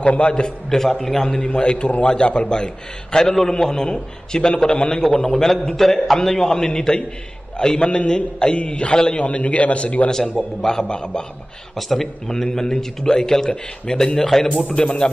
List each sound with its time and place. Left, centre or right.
0.0 s a man's voice: left
0.7 s speech: centre
1.5 s a man's voice: left
5.0 s a man's voice: centre
9.2 s a man's voice: left
10.0 s a man's voice: centre
11.7 s speech: centre
14.7 s a man's voice: left